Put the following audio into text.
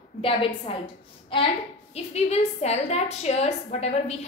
debit side. And if we will sell that shares, whatever we